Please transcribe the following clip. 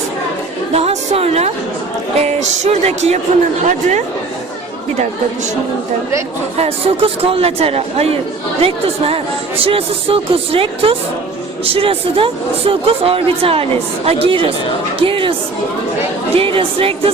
Daha sonra şuradaki yapının adı, bir dakika düşüneyim de. Ha, sulcus collateral. Hayır. Rectus mu? Ha. Şurası sulcus rectus. Şurası da sulcus orbitalis. Ha, gyrus. Gyrus. Gyrus rectus.